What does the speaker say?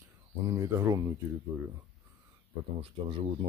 Он имеет огромную территорию, потому что там живут.